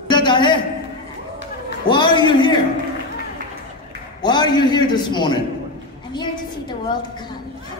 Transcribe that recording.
Why are you here? Why are you here this morning? I'm here to see the World Cup.